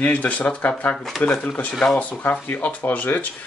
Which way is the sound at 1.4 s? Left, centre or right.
Left.